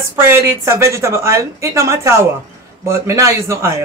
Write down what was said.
Spread, it's a vegetable oil. It no matter what. But me not use no oil.